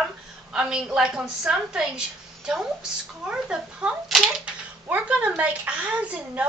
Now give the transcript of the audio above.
I mean, like on some things, don't scar the pumpkin. We're going to make eyes and noses.